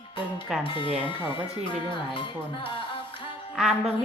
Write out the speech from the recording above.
เบิ่งการแสดงเขาก็ชีวิตหลายๆคน อ่านเบิ่ง